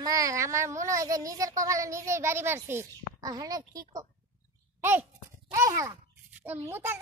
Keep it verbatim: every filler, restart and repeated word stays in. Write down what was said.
আমার আমার মনে হয় যে নিজের কপালে নিজেই বাড়ি মারছি। ওখানে কি এই এই হালা মুতার।